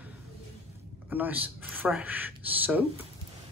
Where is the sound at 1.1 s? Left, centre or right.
Centre.